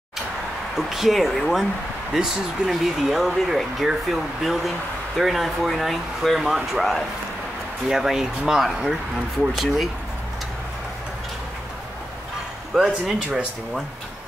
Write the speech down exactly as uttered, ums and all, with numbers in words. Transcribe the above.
Okay, everyone, this is gonna be the elevator at Garfield Building, thirty-nine forty-nine Claremont Drive. We have a modeler, unfortunately, but it's an interesting one.